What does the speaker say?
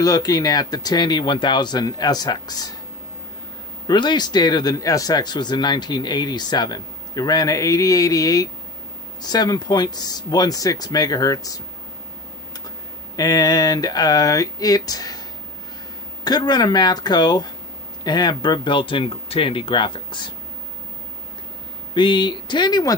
Looking at the Tandy 1000 SX. The release date of the SX was in 1987. It ran at 8088, 7.16 megahertz, and it could run a Mathco and have built-in Tandy graphics. The Tandy